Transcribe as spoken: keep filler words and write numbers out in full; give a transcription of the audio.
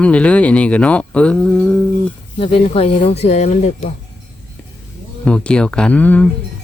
เลยเลยอันนี้ก็เนาะเออ มันเป็นข่อยใช้ลงเสือแล้วมันดึกบ่ บ่เกี่ยวกัน